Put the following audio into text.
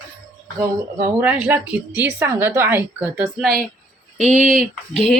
गौरांशला किती सांगा, तो ऐकतच नाही. ए घे.